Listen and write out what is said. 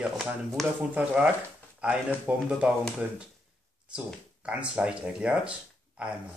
Ihr aus einem Vodafone-Vertrag eine Bombe bauen könnt. So, ganz leicht erklärt. Einmal.